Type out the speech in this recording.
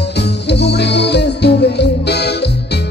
Que completo desnudez.